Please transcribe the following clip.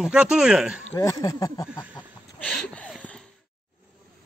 Gratuluję!